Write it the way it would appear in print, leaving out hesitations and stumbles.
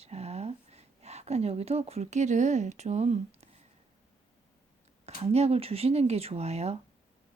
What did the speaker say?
자, 약간 여기도 굵기를 좀 강약을 주시는 게 좋아요.